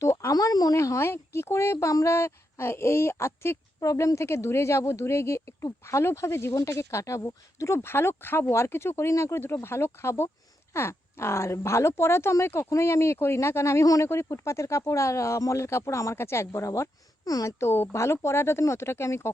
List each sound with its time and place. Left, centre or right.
0.0 s a sound: left
0.3 s speech: left
0.8 s speech: left
3.8 s speech: left